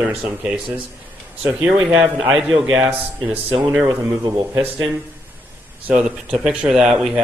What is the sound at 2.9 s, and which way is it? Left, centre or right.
A man's voice, centre.